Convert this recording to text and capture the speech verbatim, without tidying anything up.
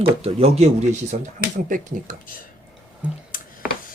것들 여기에 우리의 시선이 항상 뺏기니까.